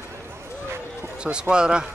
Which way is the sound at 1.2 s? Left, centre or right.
Centre.